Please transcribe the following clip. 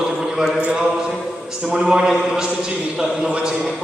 Будівельної галузі, стимулювання інвестиційних та інноваційних.